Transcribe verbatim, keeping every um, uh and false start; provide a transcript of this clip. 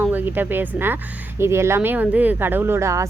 அவங்கக்கிட்ட பேசினேன். இது எல்லாமே வந்து கடவுளோட ஆசை.